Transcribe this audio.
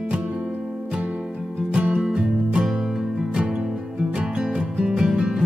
(no speech)